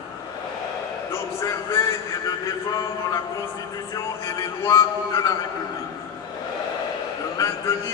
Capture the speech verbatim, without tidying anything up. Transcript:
D'observer et de défendre la Constitution et les lois de la République. De maintenir.